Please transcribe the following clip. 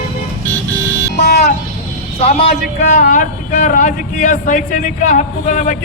ನಮ್ಮ ಸಾಮಾಜಿಕ, ಆರ್ಥಿಕ, ರಾಜಕೀಯ, ಶೈಕ್ಷಣಿಕ ಹಕ್ಕುಗಳ ಬಗ್ಗೆ.